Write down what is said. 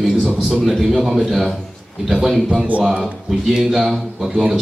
Imeingizwa kwa sababu tunategemea kwamba itakuwa ni mpango wa kujenga kwa kiwango.